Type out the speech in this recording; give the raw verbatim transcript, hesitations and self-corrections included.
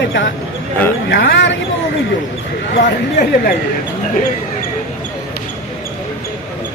ഞാൻ ഇറങ്ങി പോകുന്നില്ലോ, വണ്ടിയല്ല. എന്ത്?